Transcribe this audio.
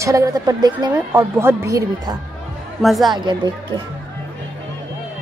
अच्छा लग रहा था पर देखने में, और बहुत भीड़ भी था, मज़ा आ गया देख के।